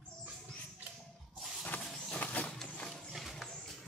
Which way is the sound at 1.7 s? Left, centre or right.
Left.